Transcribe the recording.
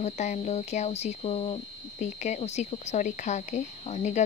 होता है हम लोग क्या, उसी को पी के, उसी को सॉरी खा के और निगल।